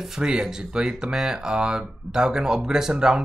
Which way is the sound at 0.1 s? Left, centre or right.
Centre.